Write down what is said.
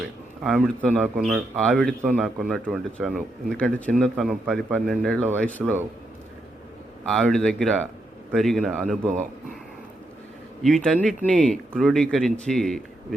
ఆవిడతో నాకున్నటువంటి చనువు. ఎందుకంటే చిన్నతనం 10-12 ఏళ్ల వయసులో ఆవిడ దగ్గర పెరిగిన అనుభవం. వీటన్నిటినీ క్రోడీకరించి.